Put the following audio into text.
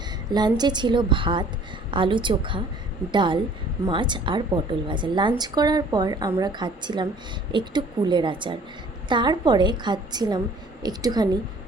লাঞ্চে ছিল ভাত, আলু চোখা, ডাল, মাছ আর পটল ভাজা। লাঞ্চ করার পর আমরা খাচ্ছিলাম একটু কুলের আচার, তারপরে খাচ্ছিলাম একটুখানি।